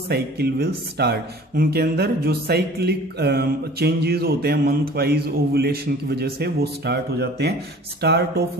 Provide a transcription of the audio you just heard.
Cycle will start. उनके अंदर जो साइक्लिक चेंजेस होते हैं month wise ovulation की वजह से वो स्टार्ट हो जाते हैं। Start of